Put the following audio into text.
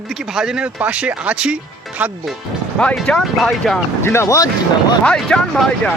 সিদ্দিকী ভাইজানের পাশে আছি, থাকবো। ভাইজান ভাইজান জিন্দাবাদ জিন্দাবাদ। ভাইজান ভাইজান।